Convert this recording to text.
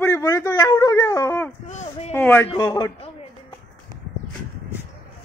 बोले तो आउट हो गया। Oh my God.